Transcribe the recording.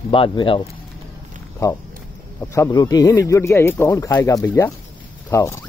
बाद में आओ खाओ। अब सब रोटी ही में जुट गया, ये कौन खाएगा भैया, खाओ।